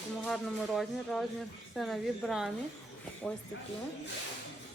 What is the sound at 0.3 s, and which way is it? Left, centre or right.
Speech, centre.